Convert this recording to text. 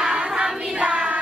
합니다.